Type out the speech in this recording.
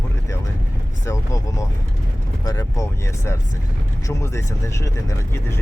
Говорити, але все одно воно переповнює серце. Чому, здається, не жити, не радіти.